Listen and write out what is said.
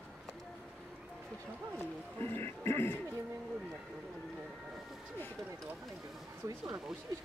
シャバーニの顔イケメンゴリラって言われてるぐらいだから、こっちのことないとわかんないけど。そう、いつもなんかお尻しか。